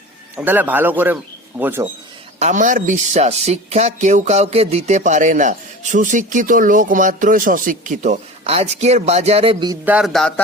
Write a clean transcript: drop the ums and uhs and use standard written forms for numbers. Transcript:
তাহলে ভালো করে বোঝো। আমার বিশ্বাস, শিক্ষা কেউ কাউকে দিতে পারে না, সুশিক্ষিত লোক মাত্রই স্বশিক্ষিত। আজকের বাজারে বিদ্যার দাতা।